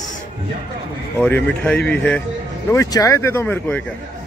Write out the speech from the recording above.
और ये मिठाई भी है। लो भाई चाय दे दो मेरे को एक।